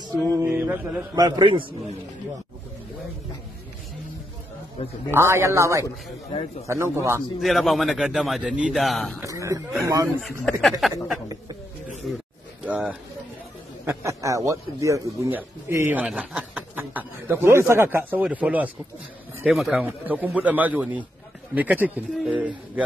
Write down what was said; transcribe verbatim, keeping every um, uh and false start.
To my prince. A yalla bai. Sannan ku fa. Zai raba mana gardama da ni da Manu. What biyan igunya. Eh mana. Zo in saka ka saboda followers ko. Taimaka mu. Ta kun buɗe majo ne. Me kace ki ne? Eh.